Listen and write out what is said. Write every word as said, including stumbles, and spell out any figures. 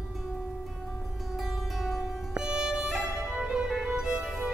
(no speech)